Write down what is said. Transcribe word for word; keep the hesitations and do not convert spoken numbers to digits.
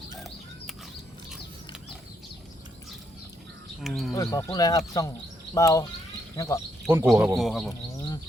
เอ้ยขอบคุณเลยครับช่องเบายังก่อน พ่นโกครับผม โกครับผม อืม